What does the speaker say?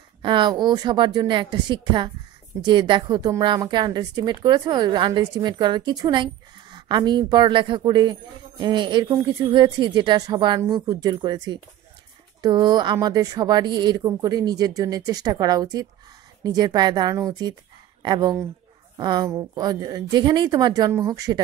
ও সবার জন্য একটা শিক্ষা যে দেখো, তোমরা আমাকে আন্ডার এস্টিমেট করেছো, আন্ডার এস্টিমেট করার কিছু নাই। আমি পড়ালেখা করে এরকম কিছু হয়েছি যেটা সবার মুখ উজ্জ্বল করেছি। তো আমাদের সবারই এরকম করে নিজের জন্য চেষ্টা করা উচিত, নিজের পায়ে দাঁড়ানো উচিত এবং যেখানেই তোমার জন্ম হোক সেটা।